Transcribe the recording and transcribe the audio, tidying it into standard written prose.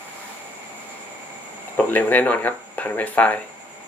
โหลดเร็วแน่นอนครับ ผ่าน Wi-Fi.